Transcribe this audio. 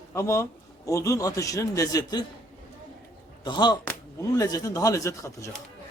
Ama odun ateşinin lezzeti daha, bunun lezzetine daha lezzet katacak.